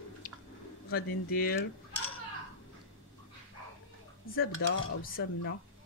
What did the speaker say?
غادي ندير زبدة أو سمنه.